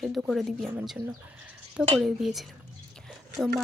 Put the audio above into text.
সেদ্ধ করে দিবি আমার জন্য, তো করে দিয়েছিলাম। তো মা।